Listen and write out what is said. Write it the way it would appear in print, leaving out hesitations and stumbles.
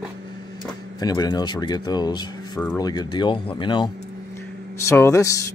If anybody knows where to get those for a really good deal, let me know. So this